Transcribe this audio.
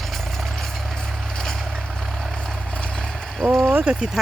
โอ้ย ก็สิ